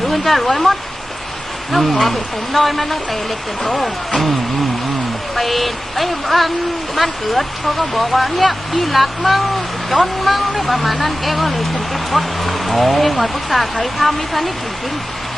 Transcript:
อื่นจะรวยหมด แล้วพอเป็นผมน้อยมาตั้งแต่เล็กจนโต ไปบ้านเกิดเขาก็บอกว่าเนี่ยพี่หลักมั่งจนมั่งอะไรประมาณนั้นแกก็เลยถึงเก็บกด อ๋อ ไม่คอยปรึกษาใครข้าวไม่สนิทจริงๆ